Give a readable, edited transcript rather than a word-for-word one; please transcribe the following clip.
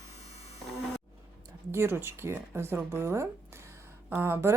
Так, дірочки зробили.